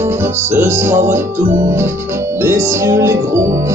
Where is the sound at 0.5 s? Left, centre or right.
Centre.